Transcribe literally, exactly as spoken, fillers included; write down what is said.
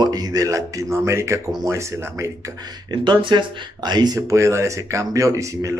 Y de Latinoamérica como es el América. Entonces ahí se puede dar ese cambio y si me lo